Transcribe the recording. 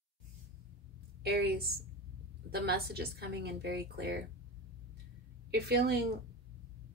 Aries, the message is coming in very clear. You're feeling